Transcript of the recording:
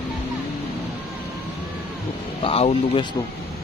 Tahun tuh guys tuh.